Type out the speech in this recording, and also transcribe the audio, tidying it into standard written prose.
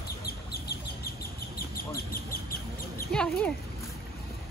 Yeah, here.